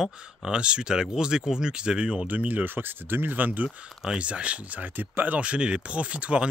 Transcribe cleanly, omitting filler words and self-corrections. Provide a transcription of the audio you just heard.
Hein, suite à la grosse déconvenue qu'ils avaient eue en 2000, je crois que c'était 2022, hein, ils n'arrêtaient pas d'enchaîner les profit warnings.